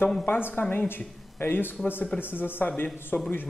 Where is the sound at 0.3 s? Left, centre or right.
Left.